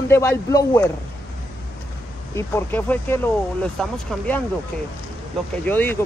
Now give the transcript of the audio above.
¿Dónde va el blower? ¿Y por qué fue que lo estamos cambiando? Que lo que yo digo,